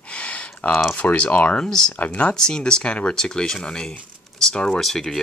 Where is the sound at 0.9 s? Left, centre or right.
Left.